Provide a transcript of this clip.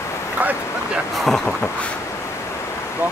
帰ったんじゃん。